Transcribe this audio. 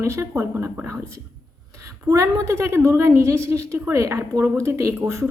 গণেশের কল্পনা করা হয়েছে। পুরাণ মতে যাকে দুর্গা নিজেই সৃষ্টি করে আর পরবর্তীতে এক অসুর।